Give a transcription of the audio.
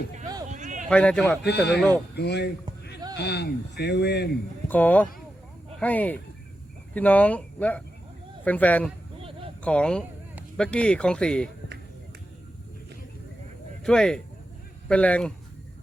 ภายในจังหวัดพิษณุโลก โดย ห้างเซเว่น ขอ ให้ พี่น้องและ แฟนๆ ของเบกกี้คลองสี่ ช่วย เป็นแรง